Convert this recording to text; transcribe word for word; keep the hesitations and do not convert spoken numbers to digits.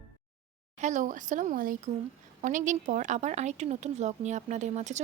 Hello, আসসালামু আলাইকুম। অনেকদিন পর আবার আরেকটি নতুন ভ্লগ নিয়ে আপনাদের মাঝে।